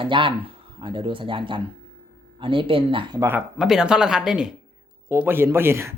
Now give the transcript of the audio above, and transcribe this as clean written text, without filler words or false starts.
สัญญาณเดี๋ยวดูสัญญาณกัน อันนี้เป็นนะเห็นป่ะครับ มันเป็นน้ำโทรทัศน์ได้นี่ โอ้บ่เห็นบ่เห็น